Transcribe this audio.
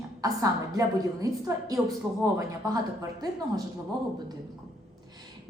А саме для будівництва і обслуговування багатоквартирного житлового будинку.